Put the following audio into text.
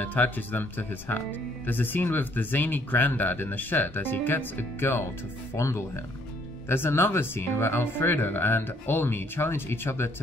Attaches them to his hat. There's a scene with the zany granddad in the shed as he gets a girl to fondle him. There's another scene where Alfredo and Olmi challenge each other to